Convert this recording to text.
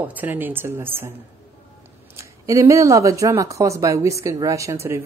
Tuning in to listen. In the middle of a drama caused by Wizkid reaction to the